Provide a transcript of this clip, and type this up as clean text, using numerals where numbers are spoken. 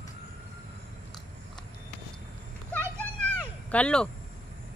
कर लो।